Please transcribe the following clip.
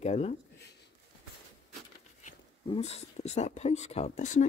Go, look. Is that a postcard? That's an